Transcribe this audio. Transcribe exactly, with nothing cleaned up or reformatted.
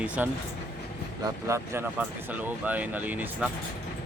Lahat-lahat dyan na parte sa loob ay nalinis na.